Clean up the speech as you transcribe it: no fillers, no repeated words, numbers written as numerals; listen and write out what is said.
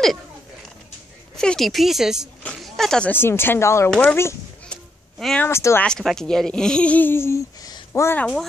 It. 50 pieces? That doesn't seem $10 worthy. Yeah, I'ma still ask if I could get it. What?